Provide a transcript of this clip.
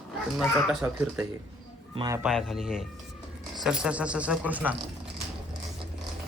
तुम्ही माझा कशा फिरतं हे माया पायाखाली हे. Sir sir sir sir sir Krishna.